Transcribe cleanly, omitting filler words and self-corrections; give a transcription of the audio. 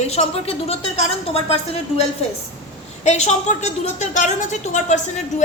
এই সম্পর্কে দূরত্বের কারণ তোমার পার্সনের ডুয়েল ফেস। এই সম্পর্কে দূরত্বের কারণ হচ্ছে তোমার পার্সনের ডুয়েল।